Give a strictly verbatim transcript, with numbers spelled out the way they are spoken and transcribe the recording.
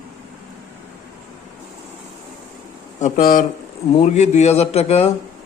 আপনার মুরগি দুই হাজার টাকা।